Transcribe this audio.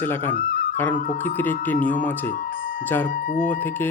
লাগান, কারণ প্রকৃতির একটি নিয়ম আছে, যার কুয়ো থেকে।